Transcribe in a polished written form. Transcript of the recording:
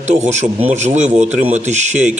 Того, щоб можливо отримати ще якісь.